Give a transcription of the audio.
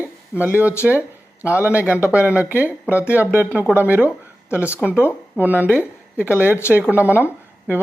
మళ్ళీ వచ్చే ఆల్ అనే గంట పైన నొక్కి ప్రతి అప్డేట్ను కూడా మీరు తెలుసుకుంటూ ఉండండి. ఇక లేట్ చేయకుండా మనం